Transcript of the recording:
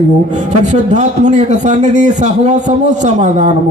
పరిశుద్ధాత్ముని యొక్క సన్నిధి, సహవాసము, సమాధానము.